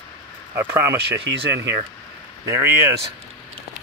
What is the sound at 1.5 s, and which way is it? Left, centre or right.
Speech, right.